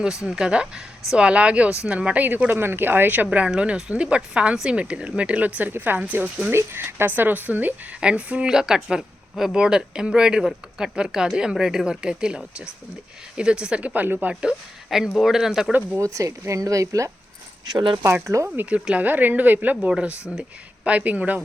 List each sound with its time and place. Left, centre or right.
0.3 s speech: centre
6.5 s speech: right
14.4 s speech: centre
16.0 s speech: right
18.4 s speech: right